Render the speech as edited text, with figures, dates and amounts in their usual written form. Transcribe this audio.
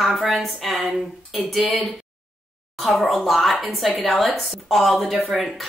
Conference, and it did cover a lot in psychedelics, all the different